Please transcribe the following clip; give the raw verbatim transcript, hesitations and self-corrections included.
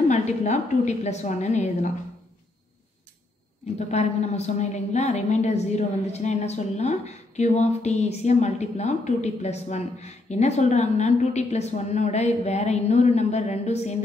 Multiple of two t plus ஒன்னு எழுதலாம். இப்போ பாருங்கள், நம்ம சொன்னோம் இல்லைங்களா, ரிமைண்டர் ஜீரோ வந்துச்சுன்னா என்ன சொல்லலாம்? Q of t is a multiple of two t plus one. என்ன சொல்கிறாங்கன்னா, two D plus ஒன்னோட வேறு இன்னொரு நம்பர் ரெண்டும் சேர்ந்து.